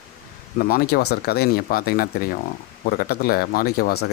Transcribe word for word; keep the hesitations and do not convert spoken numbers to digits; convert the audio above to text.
இந்த மாணிக்கவாசகர் கதையை நீங்கள் பார்த்தீங்கன்னா தெரியும். ஒரு கட்டத்தில் மாணிக்கவாசகர்.